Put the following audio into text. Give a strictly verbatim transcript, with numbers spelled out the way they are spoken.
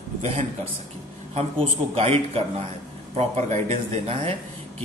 वहन कर सके। हमको उसको गाइड करना है, प्रॉपर गाइडेंस देना है। कि।